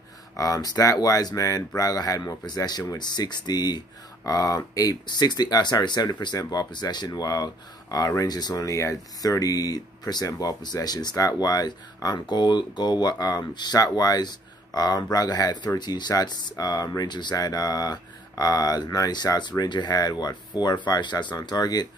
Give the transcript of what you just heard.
Stat-wise, man, Braga had more possession with 70% ball possession, while Rangers only had 30% ball possession. Stat-wise, shot-wise, Braga had 13 shots. Rangers had 9 shots. Ranger had, what, 4 or 5 shots on target.